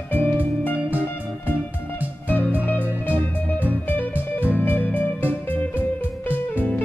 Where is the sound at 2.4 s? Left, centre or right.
Right.